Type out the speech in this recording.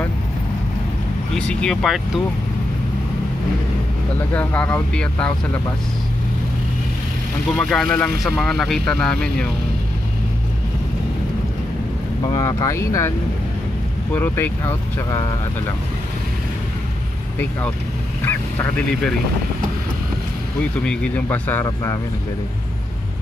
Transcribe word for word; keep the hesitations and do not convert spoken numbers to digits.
E C Q Part two. Talagang kakaunti ang tao sa labas. Ang gumagana lang sa mga nakita namin yung mga kainan, puro take out tsaka ano lang, take out tsaka delivery. Uy, tumigil yung bus sa harap namin, ang galing.